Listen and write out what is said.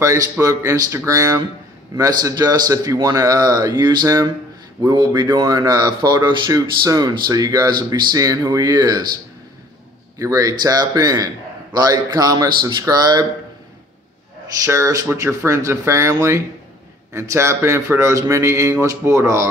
Facebook, Instagram. Message us if you want to use him. We will be doing a photo shoot soon, so you guys will be seeing who he is. Get ready to tap in. Like, comment, subscribe. Share us with your friends and family. And tap in for those mini English Bulldogs.